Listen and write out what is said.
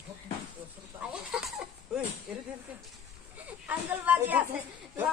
Uncle baji ase.